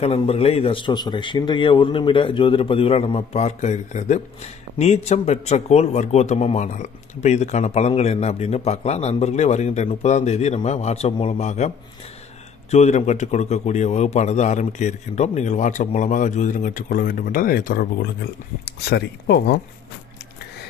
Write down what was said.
நண்பர்களே, இது அஸ்ட்ரோ சுரேஷ். இன்றைய ஒரு நிமிட ஜோதிட பதிவுகளாக நம்ம பார்க்க இருக்கிறது நீச்சம் பெற்ற கோள் வர்க்கோத்தமமானால். இப்போ இதுக்கான பலன்கள் என்ன அப்படின்னு பார்க்கலாம். நண்பர்களே, வருகின்ற 30ஆம் தேதி நம்ம வாட்ஸ்அப் மூலமாக ஜோதிடம் கற்றுக் கொடுக்கக்கூடிய வகுப்பானது ஆரம்பிக்க இருக்கின்றோம். நீங்கள் வாட்ஸ்அப் மூலமாக ஜோதிடம் கற்றுக்கொள்ள வேண்டும் என்றால் என்னை தொடர்பு கொள்ளுங்கள். சரி, இப்போ